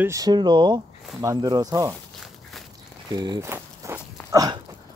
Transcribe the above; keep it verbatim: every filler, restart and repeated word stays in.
실로 만들어서 그.